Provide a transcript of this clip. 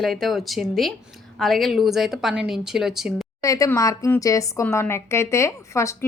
అయితే వచ్చింది. అలాగే లూజ్ అయితే 12 ఇంచీలు వచ్చింది. అయితే మార్కింగ్ చేసుకుందాం. నెక్ అయితే ఫస్ట్.